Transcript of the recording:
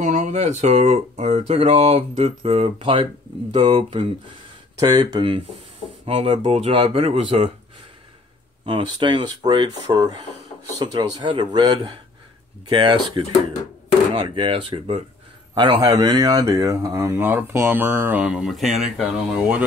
Going on with that? So I took it off, did the pipe dope and tape and all that bull jive, but it was a stainless braid for something else. It had a red gasket here. Well, not a gasket, but I don't have any idea. I'm not a plumber. I'm a mechanic. I don't know what